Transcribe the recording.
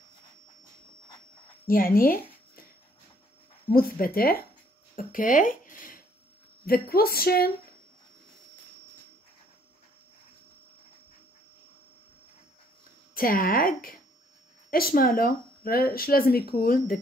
يعني مثبتة. Okay. The question tag إيش ماله؟ إيش لازم يكون؟ The